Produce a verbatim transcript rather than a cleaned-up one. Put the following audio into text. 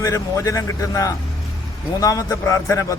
വരെ മോചനം കിട്ടുന്ന മൂന്നാമത്തെ പ്രാർത്ഥന.